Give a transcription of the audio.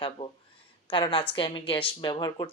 দেখাবো, কারণ আজকে আমি গ্যাস ব্যবহার করছি।